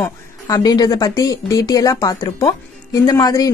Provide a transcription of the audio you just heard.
அப்படின்றத பத்தி டீட்டெயிலா பார்த்திருப்போம். இந்த மாதிரி.